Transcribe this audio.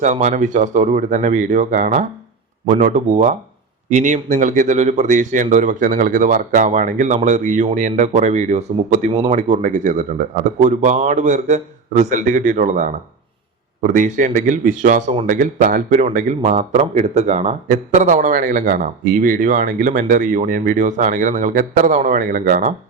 ശതമാനം വിശ്വാസത്തോടു കൂടി തന്നെ വീഡിയോ കാണാം, മുന്നോട്ട് പോവാ. ഇനിയും നിങ്ങൾക്ക് ഇതിലൊരു പ്രതീക്ഷയുണ്ട്, ഒരു പക്ഷേ നിങ്ങൾക്കിത് വർക്ക് ആവുകയാണെങ്കിൽ നമ്മൾ റീയൂണിയന്റെ കുറേ വീഡിയോസ് 33 മണിക്കൂറിൻ്റെയൊക്കെ ചെയ്തിട്ടുണ്ട്. അതൊക്കെ ഒരുപാട് പേർക്ക് റിസൾട്ട് കിട്ടിയിട്ടുള്ളതാണ്. പ്രതീക്ഷയുണ്ടെങ്കിൽ, വിശ്വാസമുണ്ടെങ്കിൽ, താല്പര്യമുണ്ടെങ്കിൽ മാത്രം എടുത്ത് കാണാം. എത്ര തവണ വേണമെങ്കിലും കാണാം. ഈ വീഡിയോ ആണെങ്കിലും എൻ്റെ റീയൂണിയൻ വീഡിയോസ് ആണെങ്കിലും നിങ്ങൾക്ക് എത്ര തവണ വേണമെങ്കിലും കാണാം.